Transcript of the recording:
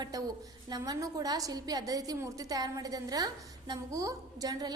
ಪಟ್ಟವು. ನಮ್ಮನ್ನು ಕೂಡ ಶಿಲ್ಪಿ ಅದೇ ರೀತಿ ಮೂರ್ತಿ ತಯಾರು ಮಾಡಿದಂದ್ರ ನಮಗೂ ಜನರೆಲ್ಲ.